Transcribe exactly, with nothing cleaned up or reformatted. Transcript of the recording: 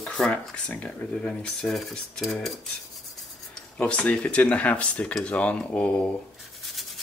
Cracks and get rid of any surface dirt. Obviously, if it didn't have stickers on or